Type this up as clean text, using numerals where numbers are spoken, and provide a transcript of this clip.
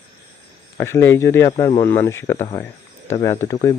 আসলে এই যদি আপনার মন মানসিকতা হয়, তবে এতটুকুই।